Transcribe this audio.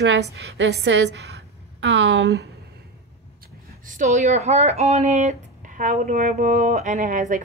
Dress that says stole your heart on it. How adorable. And it has like